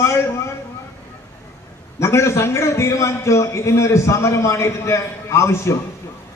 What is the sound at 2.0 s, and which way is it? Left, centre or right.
A man's voice, left.